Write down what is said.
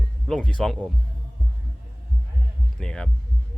ลงที่2โอห์ม นี่ครับ